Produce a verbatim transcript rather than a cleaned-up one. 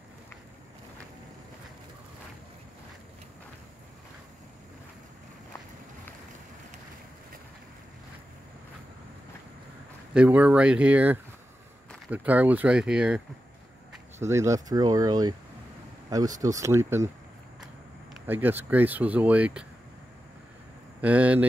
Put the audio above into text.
They were right here. The car was right here. So they left real early. I was still sleeping. I guess Grace was awake. And they